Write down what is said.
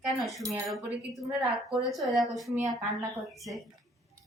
কেন সুমিয়ার ওপরে কি তোমরা রাগ করেছো? দেখো সুমিয়া কান্না করছে।